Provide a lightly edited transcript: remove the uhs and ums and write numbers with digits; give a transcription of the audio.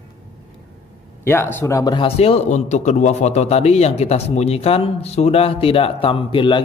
Ya, sudah berhasil. Untuk kedua foto tadi yang kita sembunyikan sudah tidak tampil lagi.